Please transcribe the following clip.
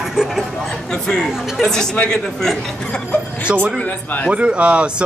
The food. Let's just look at the food. So what do